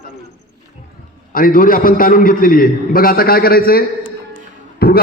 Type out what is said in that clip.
आणि दोरी आपण ताणून घेतलेली आहे. बघा, आता काय करायचंय? फुगा.